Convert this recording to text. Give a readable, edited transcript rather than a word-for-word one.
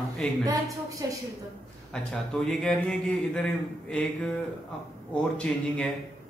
एक minute. Ben çok şaşırdım. अच्छा, तो ये कह रही हैं कि इधर एक और चेंजिंग है।